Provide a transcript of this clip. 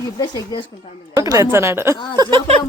ఇప్పుడే చెక్ చేసుకుంటాను. తెచ్చనాడు. జోకుల.